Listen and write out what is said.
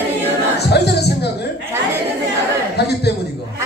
잘 되는 생각을 하기 때문이고.